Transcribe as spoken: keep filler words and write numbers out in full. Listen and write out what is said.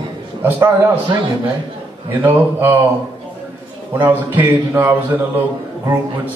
I started out singing, man. You know, um, when I was a kid, you know, I was in a little group with